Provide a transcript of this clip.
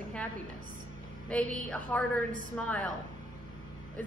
Happiness. Maybe a hard-earned smile.